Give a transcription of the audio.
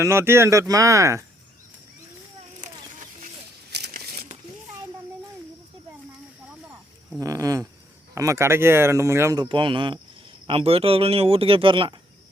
இன்னொரு டீ வாங்கிட்டு வரட்டுமா? ம். ஆமாம், கடைக்கு 2-3 கிலோமீட்டர் போகணும். நான் போயிட்டு வரக்குள்ள நீங்கள் வீட்டுக்கே போயிடலாம்.